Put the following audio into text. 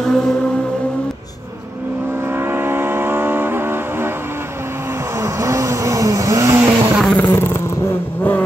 (no speech)